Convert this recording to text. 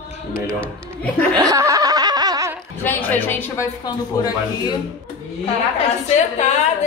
Melhor. Gente, a gente vai ficando por aqui. Caraca, cacetada,